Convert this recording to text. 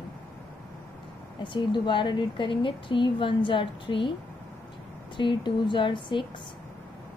ऐसे ही दोबारा रीड करेंगे। 3 1 are 3, 3 2 are 6।